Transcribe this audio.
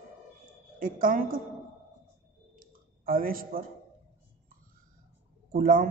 एकांक आवेश पर कूलाम।